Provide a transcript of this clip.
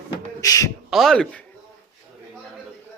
Şş, Alp.